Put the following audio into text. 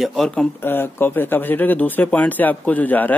और कैपेसिटर के दूसरे पॉइंट से आपको जो जा रहा है।